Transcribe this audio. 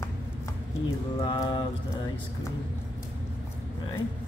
He loves the ice cream, right?